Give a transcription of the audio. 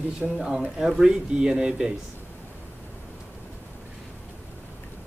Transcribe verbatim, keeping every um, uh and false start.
On every D N A base.